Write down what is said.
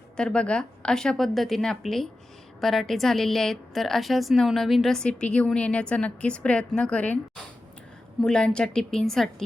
तर बघा, अशा पद्धतीने आपले पराठे झालेले आहेत. तर अशाच नवनवीन रेसिपी घेऊन येण्याचा नक्कीच प्रयत्न करेन मुलांच्या टिफिनसाठी.